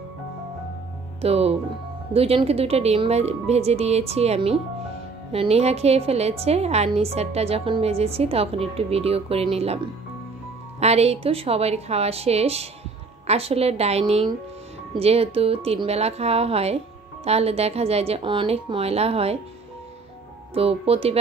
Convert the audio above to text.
তো দুজনকে দুইটা ডিম ভেজে দিয়েছি আমি। নেহা খেয়ে ফেলেছে, আর নিসারটা যখন ভেজেছি তখন একটু ভিডিও করে নিলাম। আর এই তো সবার খাওয়া শেষ। আসলে ডাইনিং যেহেতু তিন বেলা খাওয়া হয়, তাহলে দেখা যায় যে অনেক ময়লা হয়। তো প্রতিবার।